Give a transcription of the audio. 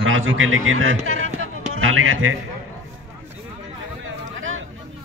राजू के लिए गेंद डाले गए थे।